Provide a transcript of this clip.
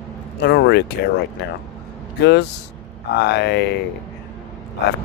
I don't really care right now, because I have.